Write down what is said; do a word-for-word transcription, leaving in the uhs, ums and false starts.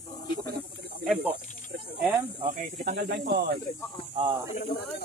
M po. M? Okay, sige, tanggal blindfold. Ah.